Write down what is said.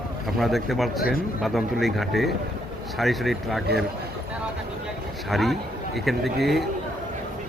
আপনারা দেখতে পাচ্ছেন বাদামতলী ঘাটে সারি সারি ট্রাকের সারি। এখান থেকে।